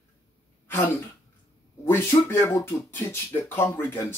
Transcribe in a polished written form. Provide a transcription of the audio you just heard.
And we should be able to teach the congregants.